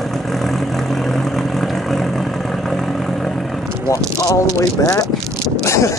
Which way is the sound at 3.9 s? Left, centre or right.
Left.